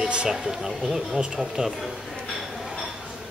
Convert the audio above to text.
It's settled now, although it was topped up.